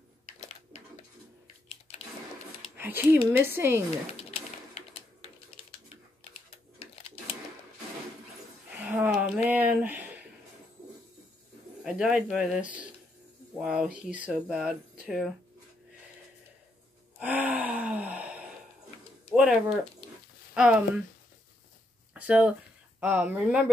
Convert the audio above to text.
I keep missing. Oh, man. I died by this. Wow, he's so bad, too. Whatever. Remember.